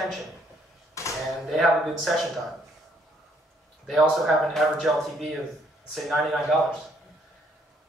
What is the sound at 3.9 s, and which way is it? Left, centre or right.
Speech, centre.